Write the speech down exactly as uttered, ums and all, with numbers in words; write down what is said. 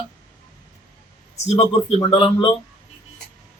చీమకుర్తి మండలంలో.